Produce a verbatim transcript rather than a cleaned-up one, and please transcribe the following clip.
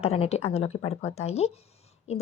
Water అనేవి అందులోకి పడిపోతాయి.